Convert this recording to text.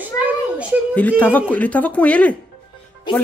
Ele tava com ele.